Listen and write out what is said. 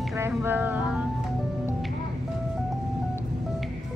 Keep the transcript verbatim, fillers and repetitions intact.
Scramble.